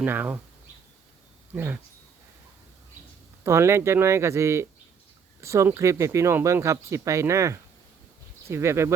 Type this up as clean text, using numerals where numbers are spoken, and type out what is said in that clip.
หนาว นะ ตอนแลงจักหน่อยก็สิ ส่งคลิปให้พี่น้องเบิ่งครับ สิไปนา สิแวะไปเบิ่ง